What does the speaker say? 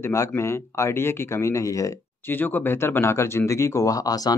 दिमाग में आइडिया की कमी नहीं है। चीज़ों को बेहतर बनाकर ज़िंदगी को वह आसान।